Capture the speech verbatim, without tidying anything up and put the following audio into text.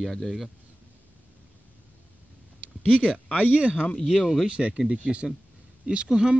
आ जाएगा। ठीक है, आइए हम, ये हो गई सेकंड इक्वेशन, इसको हम।